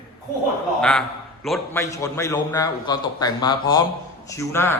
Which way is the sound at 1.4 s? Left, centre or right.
Centre.